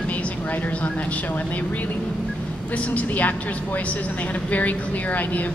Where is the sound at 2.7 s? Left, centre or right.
Left.